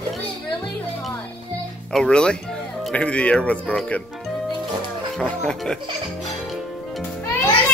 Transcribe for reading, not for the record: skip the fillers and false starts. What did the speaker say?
It was really hot. Oh, really? Yeah. Maybe the air was broken. I think so.